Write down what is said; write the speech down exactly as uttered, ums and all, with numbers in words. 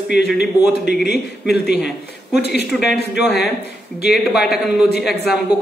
PhD both degree मिलती हैं। कुछ स्टूडेंट्स जो हैं gate biotechnology exam को।